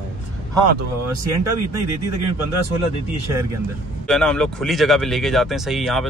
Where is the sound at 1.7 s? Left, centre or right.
Right.